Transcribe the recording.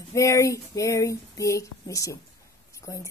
Very, very big mission. It's going to